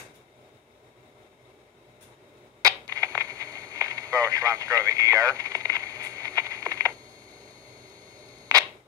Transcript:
So she wants to go to the ER.